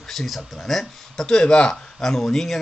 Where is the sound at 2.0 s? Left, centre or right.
Centre.